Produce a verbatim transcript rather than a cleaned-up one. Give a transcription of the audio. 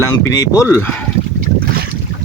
Lang pinipol.